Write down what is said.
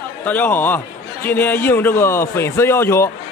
大家好啊，今天应这个粉丝要求。